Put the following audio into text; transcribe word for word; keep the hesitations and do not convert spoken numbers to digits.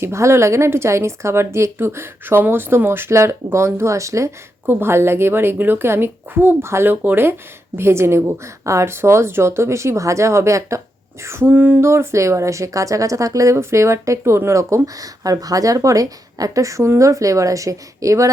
ভালো লাগে না একটু চাইনিজ খাবার দিয়ে একটু সমস্ত মশলার গন্ধ আসলে খুব ভালো লাগে। এবার এগুলোকে আমি খুব ভালো করে ভেজে নেব। আর সস যত বেশি ভাজা হবে একটা সুন্দর ফ্লেভার আসে। কাঁচা কাঁচা থাকলে দেখবে ফ্লেভারটা একটু অন্যরকম, আর ভাজার পরে একটা সুন্দর ফ্লেভার আসে। এবার।